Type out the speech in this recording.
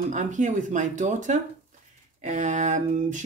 I'm here with my daughter. She